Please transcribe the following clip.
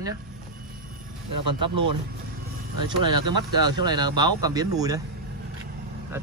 Nhé. Đây là phần táp lô này. Đây, chỗ này là cái mắt, chỗ này là báo cảm biến lùi đây. Đấy,